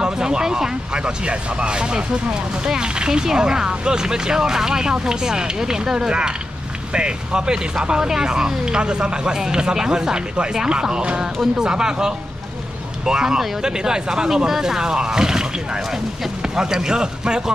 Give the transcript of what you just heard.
钱分享。台北出太阳，对啊，天气很好，所以我把外套脱掉了，有点热热的。八，好，八块300，脱掉是 8个300块，10个300块，凉爽的温度。 300块，穿着有点热。聪明哥早。啊，今日好，莫讲。